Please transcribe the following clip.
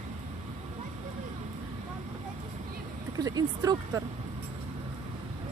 Ти каже, інструктор.